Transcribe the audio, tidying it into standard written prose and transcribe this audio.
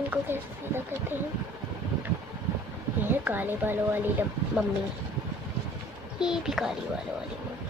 इनको कैसे सीधा करते हैं। ये है काले बालों वाली मम्मी, ये भी काली बालों वाली मम्मी।